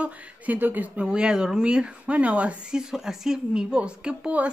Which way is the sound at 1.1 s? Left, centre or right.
Centre.